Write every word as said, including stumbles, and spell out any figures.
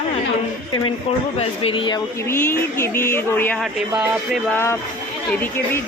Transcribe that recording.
এখন পেমেন্ট করবো, ব্যাস বেরিয়ে যাবো। কি ভিড়, কি ভিড় গড়িয়াহাটে, বাপ রে বাপ, এদিকে ভিড়।